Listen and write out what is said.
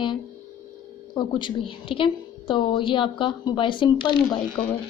हैं और कुछ भी, ठीक है। तो ये आपका mobile, simple mobile cover.